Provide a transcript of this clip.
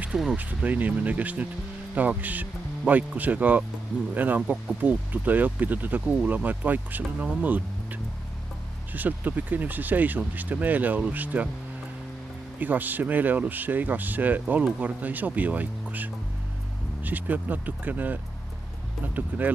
Unustada inimene, kes nüüd tahaks vaikusega enam kokku puutuda ja õppida teda kuulama, et vaikusel on oma mõõt. See sõltub ikka inimese seisundist ja meeleolust ja igasse meeleolusse ja igasse olukorda ei sobi vaikus. Siis peab natukene elu.